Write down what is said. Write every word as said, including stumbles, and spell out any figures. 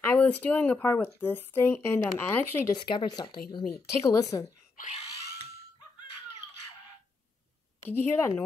I was doing a part with this thing, and um, I actually discovered something. Let me take a listen. Did you hear that noise?